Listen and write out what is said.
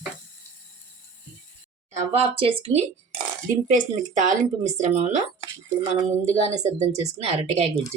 Stove off చేసుకుని దింపేసిన తాలింపు మిశ్రమంలో ఇప్పుడు మనం ముందుగానే సిద్ధం చేసుకుని అరటికాయ గుజ్జు.